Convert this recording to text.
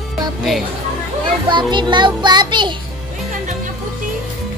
Nih. Mau babi, mau babi. Ini kandangnya putih.